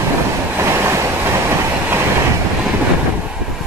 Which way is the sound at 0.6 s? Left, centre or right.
Right.